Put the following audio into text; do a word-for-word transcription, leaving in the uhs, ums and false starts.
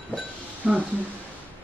हाँ।